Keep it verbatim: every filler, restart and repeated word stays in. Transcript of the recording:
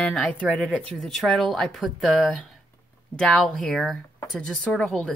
And I threaded it through the treadle. I put the dowel here to just sort of hold it.